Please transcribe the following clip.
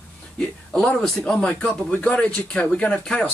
Yeah, a lot of us think, oh my God, but we've got to educate, we're going to have chaos.